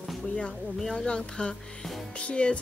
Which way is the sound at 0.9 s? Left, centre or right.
Centre.